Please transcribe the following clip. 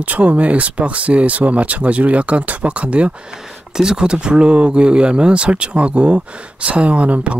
처음에 엑스박스에서와 마찬가지로 약간 투박한데요. 디스코드 블로그에 의하면 설정하고 사용하는